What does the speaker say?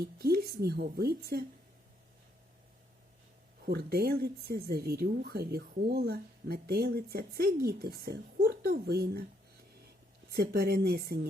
Метіль, сніговиця, хурделиця, завірюха, віхола, метелиця. Це, діти, все хуртовина. Це перенесення.